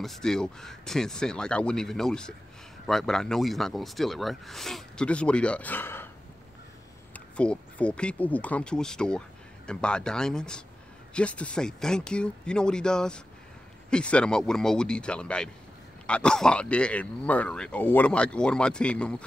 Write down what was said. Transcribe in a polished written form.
To steal 10 cents, like I wouldn't even notice it, right? But I know he's not going to steal it, right? So this is what he does. For people who come to a store and buy diamonds, just to say thank you, you know what he does? He set them up with a mobile detailing, baby. I go out there and murder it. Or one of my team members.